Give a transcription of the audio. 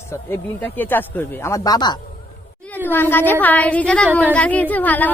এই বিলটা কে চাষ করবে? আমার বাবা। তোমার কাছে ফাড়াই দিতে তোমার কাছে কিছু ভালো।